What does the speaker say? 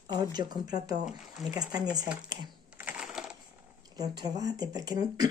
Oggi ho comprato le castagne secche, le ho trovate perché non,